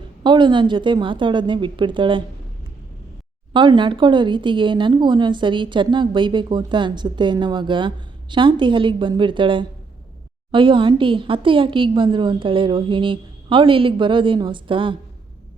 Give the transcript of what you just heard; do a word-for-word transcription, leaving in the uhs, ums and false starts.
ಅವಳು ನನ್ನ ಜೊತೆ ಮಾತಾಡೋದನ್ನೇ ಬಿಟ್ಬಿಡ್ತಾಳೆ. ಅವಳು ನಡ್ಕೊಳ್ಳೋ ರೀತಿಗೆ ನನಗೂ ಒಂದೊಂದು ಸರಿ ಚೆನ್ನಾಗಿ ಬೈಬೇಕು ಅಂತ ಅನಿಸುತ್ತೆ ಅನ್ನೋವಾಗ ಶಾಂತಿ ಅಲ್ಲಿಗೆ ಬಂದುಬಿಡ್ತಾಳೆ. ಅಯ್ಯೋ ಆಂಟಿ, ಅತ್ತೆ ಯಾಕೆ ಈಗ ಬಂದರು ಅಂತಾಳೆ ರೋಹಿಣಿ. ಅವಳು ಇಲ್ಲಿಗೆ ಬರೋದೇನು ಹೊಸ್ತಾ?